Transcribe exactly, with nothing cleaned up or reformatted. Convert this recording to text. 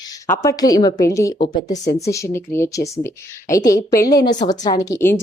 అప్పట్లో ఈమె పెళ్లి ఓ పెద్ద సెన్సేషన్ ని క్రియేట్ చేసింది. అయితే పెళ్ళైన సంవత్సరానికి ఏం